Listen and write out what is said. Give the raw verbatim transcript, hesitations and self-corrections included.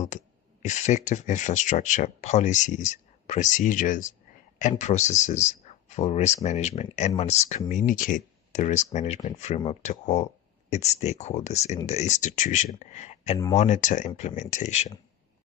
Effective infrastructure, policies, procedures, and processes for risk management and must communicate the risk management framework to all its stakeholders in the institution and monitor implementation.